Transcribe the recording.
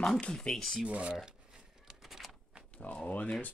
Monkey face you are. Oh, and there's